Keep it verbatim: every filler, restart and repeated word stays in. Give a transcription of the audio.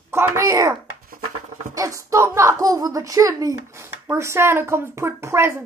Come here. It's don't knock over the chimney where Santa comes put presents.